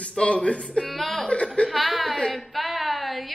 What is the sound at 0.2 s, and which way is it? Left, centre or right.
Speech, left.